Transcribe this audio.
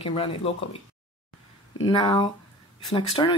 Can run it locally. Now, if an external